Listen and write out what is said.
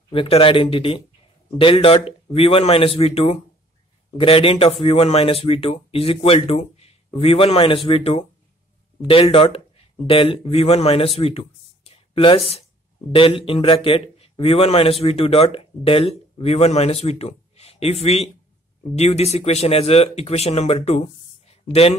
Vector identity, del dot V1 minus V2 gradient of V1 minus V2 is equal to V1 minus V2 del dot del V1 minus V2 plus del in bracket V1 minus V2 dot del V1 minus V2. If we give this equation as a equation number 2, then